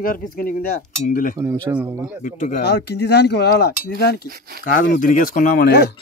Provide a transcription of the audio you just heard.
ఉందిలే. నిమిషం. బిట్టుగా. కింది దానికి రావాలా, కింది దానికి. కాదు, నువ్వు తిరిగేసుకున్నావు.